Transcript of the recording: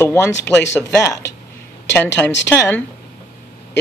The ones place of that. 10 times 10